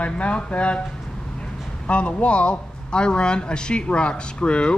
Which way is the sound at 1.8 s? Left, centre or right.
Left.